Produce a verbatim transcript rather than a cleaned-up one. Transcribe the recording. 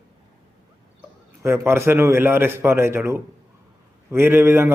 Person ఎలా respond అవుతాడు, వేరే విధంగా.